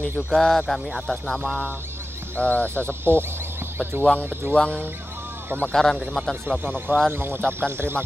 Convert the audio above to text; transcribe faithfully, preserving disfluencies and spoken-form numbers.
Ini juga kami atas nama eh, sesepuh pejuang-pejuang pemekaran Kecamatan Selopinogoan mengucapkan terima